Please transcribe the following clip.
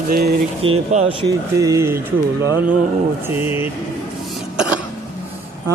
তাদেরকে ফাঁসিতে ঝুলানো উচিত।